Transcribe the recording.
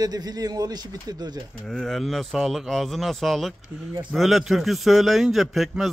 Dedi filin oğlu işi bitti hoca. Eline sağlık, ağzına sağlık. Diline sağlık. Böyle türkü söyleyince pekmez.